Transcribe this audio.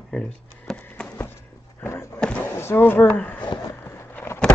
Here it is. Alright, let me flip this over.